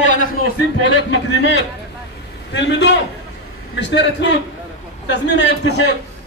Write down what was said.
אנחנו עושים פעולות מקדימות. תלמדו, משטרת לוד, תזמינו עוד כוחות.